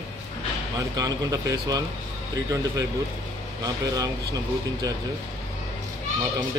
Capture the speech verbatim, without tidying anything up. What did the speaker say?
మాది Kanukunta phase one three twenty five booth. నా పేరు రామకృష్ణ, బూత్ ఇన్ఛార్జ్. మా కమిటీ.